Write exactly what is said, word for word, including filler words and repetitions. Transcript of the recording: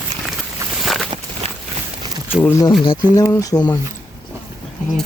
ચોરને હંગાત નહીં લેવાનું સોમાન.